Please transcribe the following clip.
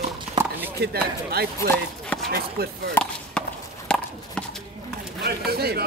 And the kid that I played, they split first. Same.